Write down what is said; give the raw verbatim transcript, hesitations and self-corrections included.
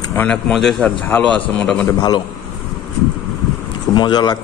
অনেক মজা হয়েছে, আর ঝালও আছে মোটামুটি ভালো, খুব মজা লাগছে।